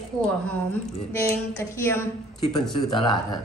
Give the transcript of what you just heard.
ขั่วหอมแดงกระเทียม ที่เปิ้นซื้อตลาดฮะ